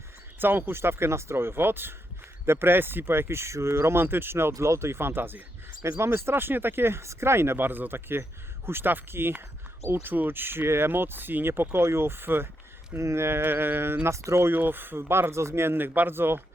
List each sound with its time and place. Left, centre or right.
0.3 s speech: right
0.8 s speech: right
13.0 s speech: right
14.1 s speech: right
14.5 s speech: right